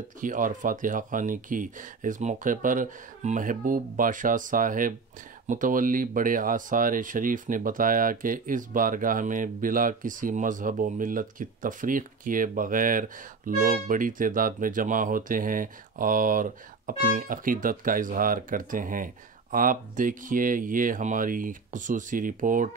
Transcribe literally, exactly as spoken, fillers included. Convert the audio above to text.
की और फातिहा खानी की। इस मौके पर महबूब बादशाह साहेब मुतवल्ली बड़े आसार शरीफ ने बताया कि इस बारगाह में बिला किसी मज़हब व मिल्लत की तफरीक किए बग़ैर लोग बड़ी तादाद में जमा होते हैं और अपनी अक़ीदत का इजहार करते हैं। आप देखिए ये हमारी खुसूसी रिपोर्ट।